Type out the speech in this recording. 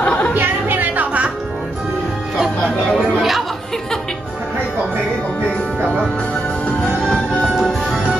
พี่อาร์ตเพลงอะไรต่อคะ ตอบมา พี่เอาเพลงอะไร ให้สองเพลงให้สองเพลงกลับแล้ว